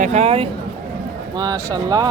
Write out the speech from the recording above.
দেখাই মাশাআল্লাহ।